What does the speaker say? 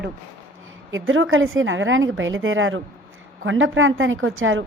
ఇద్దరూ కలిసి నగరానికి బయలుదేరారు. కొండ ప్రాంతానికి వచ్చారు.